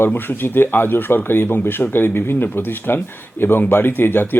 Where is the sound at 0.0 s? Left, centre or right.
Left.